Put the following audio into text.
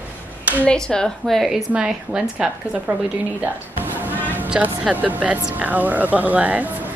Later, where is my lens cap? Because I probably do need that. Just had the best hour of our life.